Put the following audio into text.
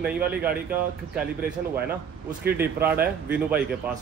नई वाली गाड़ी का कैलिब्रेशन हुआ है ना, उसकी डिपराड है वीनू भाई के पास।